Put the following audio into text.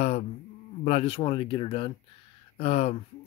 But I just wanted to get her done.